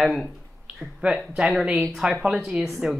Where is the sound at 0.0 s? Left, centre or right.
Centre.